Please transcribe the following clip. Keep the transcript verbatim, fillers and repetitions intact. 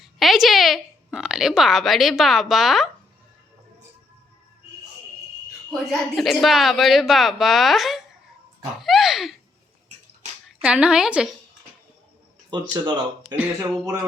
এই যে, আরে বাবা রে বাবা, আরে বাবা রে বাবা, রান্না হয়ে গেছে? হচ্ছে, দাঁড়াও, এনে এসে উপরে।